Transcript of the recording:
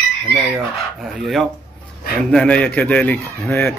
هنايا ها هي عندنا هنايا كذلك هنايا.